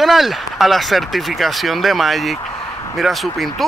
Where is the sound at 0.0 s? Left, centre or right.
Centre.